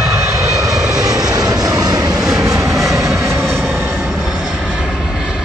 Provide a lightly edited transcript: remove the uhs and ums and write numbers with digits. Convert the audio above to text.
(no speech)